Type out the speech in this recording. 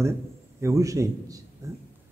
É urgente, né?